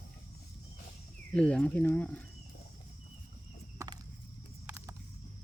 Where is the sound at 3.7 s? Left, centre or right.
Centre.